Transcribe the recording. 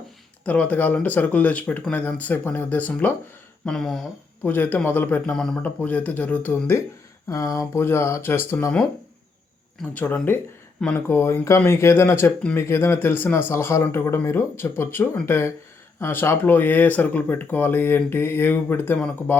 తర్వాత కావాలంటే సరుకులు తెచ్చి పెట్టుకునేది ఎంతసేపు అనే ఉద్దేశంలో మనము పూజ అయితే మొదలు పెట్టినాం అనమాట. పూజ అయితే జరుగుతుంది, పూజ చేస్తున్నాము చూడండి. మనకు ఇంకా మీకు ఏదైనా తెలిసిన సలహాలు ఉంటే కూడా మీరు చెప్పొచ్చు. అంటే షాప్లో ఏ ఏ సరుకులు పెట్టుకోవాలి, ఏంటి, ఏవి పెడితే మనకు బాగుంటుంది.